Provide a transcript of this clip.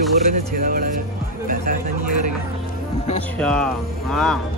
बोल रहे थे छेदा बड़ा है, पैसा ऐसा नहीं है करेगा। अच्छा हाँ।